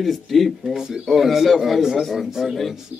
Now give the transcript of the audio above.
Is deep, bro. And I love how you hustling, bro.